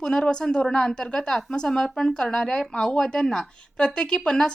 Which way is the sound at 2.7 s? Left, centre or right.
Left.